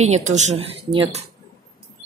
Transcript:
Тоже нет.